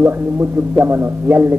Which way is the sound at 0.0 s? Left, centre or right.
Right.